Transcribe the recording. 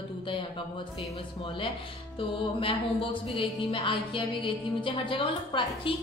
Battuta यहाँ का बहुत फेमस मॉल है। तो मैं होम बॉक्स भी गई थी, मैं आइकिया भी गई थी, मुझे हर जगह मतलब ठीक।